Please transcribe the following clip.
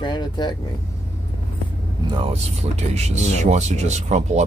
Trying to attack me. No, it's flirtatious. No. She wants to just crumple up.